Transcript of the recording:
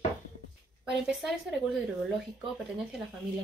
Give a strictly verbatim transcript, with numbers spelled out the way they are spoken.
Para empezar, este recurso hidrobiológico pertenece a la familia.